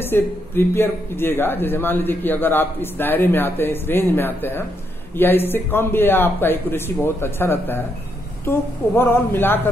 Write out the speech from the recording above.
से प्रिपेयर कीजिएगा। जैसे मान लीजिए कि अगर आप इस दायरे में आते हैं, इस रेंज में आते हैं, या इससे कम भी आपका एक्यूरेसी बहुत अच्छा रहता है, तो ओवरऑल मिलाकर।